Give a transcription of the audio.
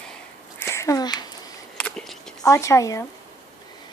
Şunu açayım.